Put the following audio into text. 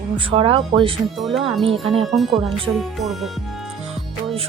সরাও, পরিষ্কার তোলো, আমি এখানে এখন কোরআন শরীফ পড়বো। তো ওই।